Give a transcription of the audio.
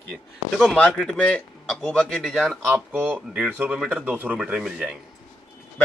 देखो मार्केट में अकोबा के डिजाइन आपको 150 रुपये मीटर, 200 रुपये मीटर मिल जाएंगे।